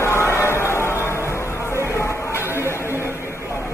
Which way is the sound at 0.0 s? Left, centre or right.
Left.